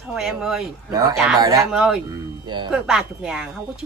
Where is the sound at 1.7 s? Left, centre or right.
Centre.